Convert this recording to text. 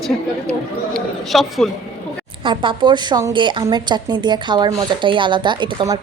সব ফুল। আর পাঁপড় সঙ্গে আমের চাটনি দিয়ে খাওয়ার মজাটাই আলাদা, এটা তো আমার।